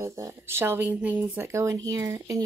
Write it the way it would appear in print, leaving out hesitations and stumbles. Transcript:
The shelving things that go in here, and